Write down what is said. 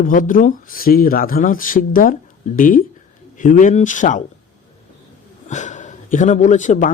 Bhadra, C Radhanath Sikdar, D Hiuen Tsang. এখানে বলেছে।